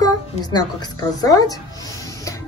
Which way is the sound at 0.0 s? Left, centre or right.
Centre.